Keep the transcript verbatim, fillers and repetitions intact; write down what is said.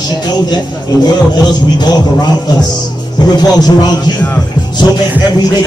Should know that the world does revolve around us. It revolves around you. So make every day.